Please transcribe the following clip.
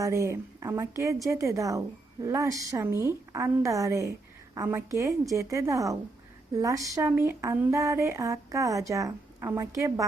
আমাকে যেতে দাও। Lasciami andare, আমাকে যেতে দাও। Lasciami andare a casa, আমাকে।